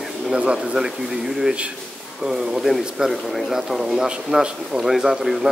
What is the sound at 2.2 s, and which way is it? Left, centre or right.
Speech, centre.